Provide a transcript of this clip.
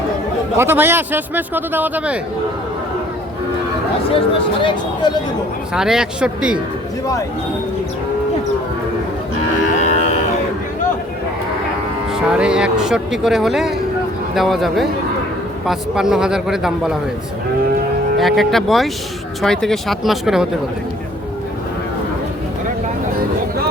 কত ভাইয়া শেষমেশ কত দেওয়া যাবে? 61.5। জি ভাই। 61.5 করে হলে দেওয়া যাবে। 55,000 করে দাম বলা হয়েছে। এক একটা বয়স 6 থেকে 7 মাস করে হতে পারে।